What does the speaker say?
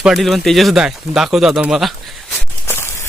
पाटील पण तेजस आहे, दाखवतो आता मला.